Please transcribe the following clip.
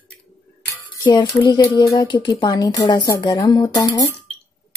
Carefully करिएगा क्योंकि पानी थोड़ा सा गर्म होता है।